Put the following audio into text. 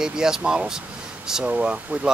ABS models. So we'd love.